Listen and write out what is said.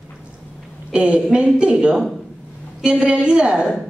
Me entero que en realidad